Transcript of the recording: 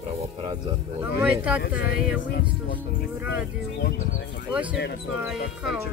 Aparat za A moj tata je u Instusu, radi u Osijeku, pa je kao.